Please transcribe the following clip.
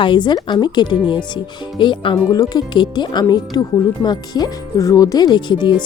সাইজের আমি কেটে নিয়েছি। এই আমগুলোকে কেটে আমি একটু হলুদ মাখিয়ে রোদে রেখে দিয়েছি।